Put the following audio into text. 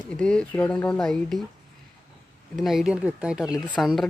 ഇത് ഫിലോഡെൻഡ്രോണിന്റെ ID, ഇതിന്റെ ID എനിക്ക് വ്യക്തമായിട്ട് അറിയില്ല. ഇത് സൺറെഡ്.